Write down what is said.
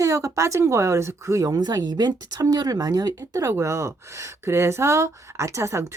헤어가 빠진 거예요. 그래서 그 영상 이벤트 참여를 많이 했더라고요. 그래서 아차상.